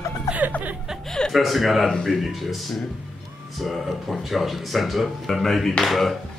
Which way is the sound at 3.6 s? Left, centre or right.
Centre.